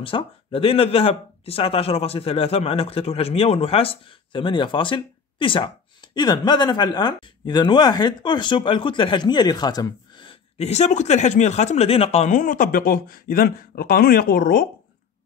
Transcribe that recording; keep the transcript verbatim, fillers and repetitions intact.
خمسة. لدينا الذهب تسعة عشر فاصل ثلاثة مع أن كتلته الحجمية، والنحاس ثمانية فاصل تسعة. إذا ماذا نفعل الآن؟ إذا واحد، أحسب الكتلة الحجمية للخاتم. لحساب الكتلة الحجمية للخاتم لدينا قانون نطبقه. إذا القانون يقول rho.